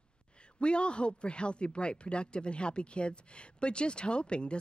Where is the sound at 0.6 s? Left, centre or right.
Left.